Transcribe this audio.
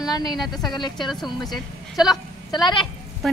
नाही ना तर सगळं लेक्चरच होऊन बसेल. चलो चला रे.